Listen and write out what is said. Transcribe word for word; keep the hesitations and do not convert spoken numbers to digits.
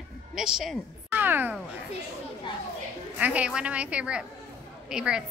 Mission. Oh. Okay, one of my favorite favorites.